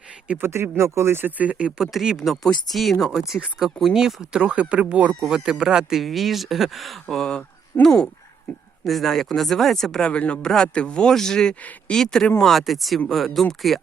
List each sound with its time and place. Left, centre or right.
0.4 s speech: right
1.2 s speech: right
1.8 s speech: centre
5.6 s speech: centre
10.0 s speech: left; by 13.8 s centre